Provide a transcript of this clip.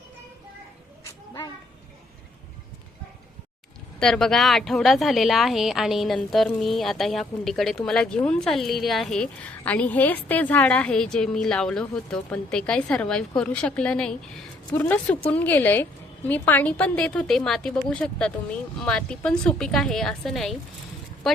Bye. तर बघा, आठवडा झालेला आहे आणि नंतर मी आता ह्या कुंडीकडे तुम्हाला घेऊन चाललेली आहे. आणि हेच ते झाड आहे जे मी लावलं होतं, पण ते काही सर्वाईव्ह करू शकलं नाही, पूर्ण सुकून गेलंय. मी पाणी पण देत होते. माती बघू शकता तुम्ही, माती पण सुपीक आहे असं नाही, पण.